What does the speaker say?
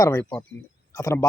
అయిపోతుంది. అతను.